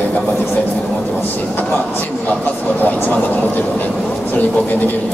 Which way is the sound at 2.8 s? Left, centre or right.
Left.